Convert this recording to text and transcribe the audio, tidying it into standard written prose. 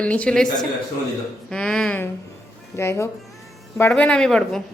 নিয়ে চলে এসছে। যাই হোক, বাড়বে না আমি বাড়বো?